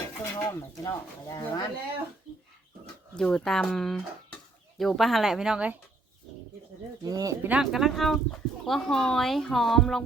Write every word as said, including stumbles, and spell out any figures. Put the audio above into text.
เครื่องห้อมพี่น้องพยามัน อยู่ตาม อยู่ปะฮะแหละพี่น้องเอ้ย นี่พี่น้องกำลังเอาหัวหอยหอมลง